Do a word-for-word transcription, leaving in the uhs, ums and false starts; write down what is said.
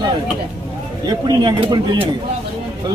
எப்படி நீ அங்கே இருப்பேன்னு தெரியும் எனக்கு.